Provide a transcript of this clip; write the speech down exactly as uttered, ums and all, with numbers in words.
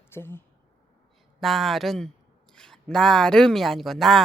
나른, 나름이 아니고.